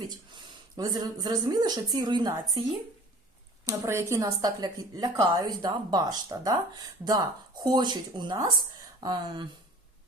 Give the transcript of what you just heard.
Ви зрозуміли, що ці руйнації, про які нас так лякають, да, башта, да, хочуть у нас.